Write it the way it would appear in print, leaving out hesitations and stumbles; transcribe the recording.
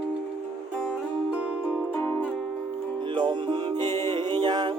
ลมอีหยัง